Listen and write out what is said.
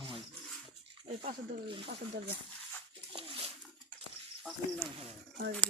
এই পাশের দরজা, পাশের দরজা।